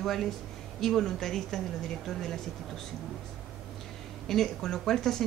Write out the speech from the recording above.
Y voluntaristas de los directores de las instituciones. Con lo cual está